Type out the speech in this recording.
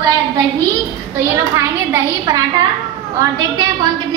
है दही, तो ये लोग खाएंगे दही पराठा और देखते हैं कौन कितने।